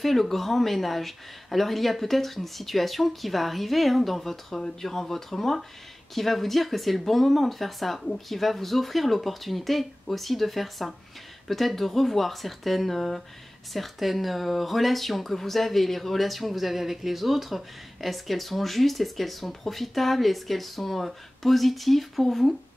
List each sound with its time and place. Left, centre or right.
0.0 s speech: centre